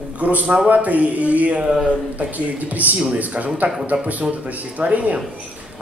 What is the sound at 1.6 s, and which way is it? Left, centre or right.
Speech, centre.